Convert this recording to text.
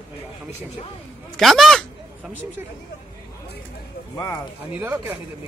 רגע, 50 שקל. כמה? 50 שקל. מה? אני לא לוקח את זה.